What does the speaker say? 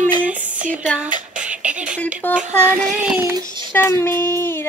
Miss you down. दिल पो हरे।